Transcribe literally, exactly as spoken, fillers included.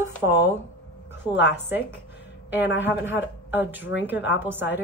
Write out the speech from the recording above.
Fall classic, and I haven't had a drink of apple cider.